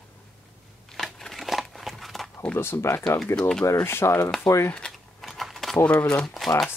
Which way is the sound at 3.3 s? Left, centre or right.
Centre.